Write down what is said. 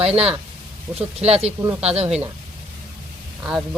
হয় না, ওষুধ খেলাছি, কোনো কাজে হয় না। আর।